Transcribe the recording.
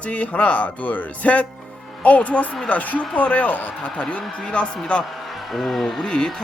하나, 둘, 셋. 좋았습니다. 슈퍼 레어 타타리온 V 나왔습니다. 오, 우리.